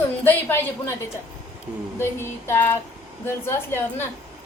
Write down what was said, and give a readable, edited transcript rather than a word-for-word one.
दही पाहिजे पुन्हा त्याच्यात. दही, ताक घरचं असल्यावर ना.